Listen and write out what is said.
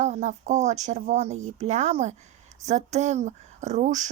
Навколо червоної плями, затим рушив.